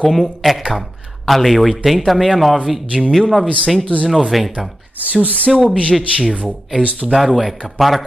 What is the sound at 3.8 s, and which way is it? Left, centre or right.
Speech, left.